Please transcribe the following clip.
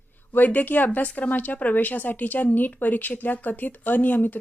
वैद्यकीय अभ्यासक्रमाच्या प्रवेशासाठीच्या नीट परीक्षेतल्या कथित अनियमितता.